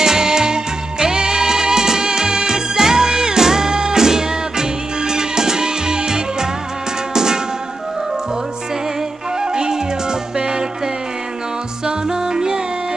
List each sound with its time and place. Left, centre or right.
0.0 s music: centre
9.4 s music: right
11.8 s music: right